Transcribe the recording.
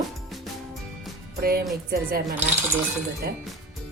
આપણે મિક્સર જારમાં નાખી દઈશું બધા.